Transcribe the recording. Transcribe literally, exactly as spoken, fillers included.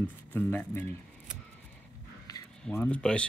Than that many. One. Basically.